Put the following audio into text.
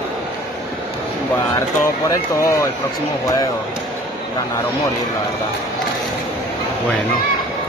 Voy a dar todo por el todo el próximo juego. Ganar o morir, la verdad. Bueno.